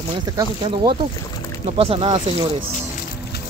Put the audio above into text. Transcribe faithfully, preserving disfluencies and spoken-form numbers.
Como en este caso que ando botas, no pasa nada, señores.